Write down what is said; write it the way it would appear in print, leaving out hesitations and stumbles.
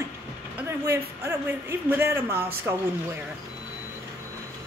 I don't wear, even without a mask, I wouldn't wear it.